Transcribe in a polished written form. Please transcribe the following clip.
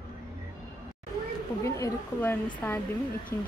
Bugün erik kularını serdiğimin ikinci